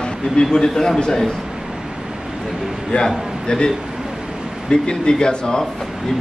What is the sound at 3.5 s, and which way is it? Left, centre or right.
Speech, left.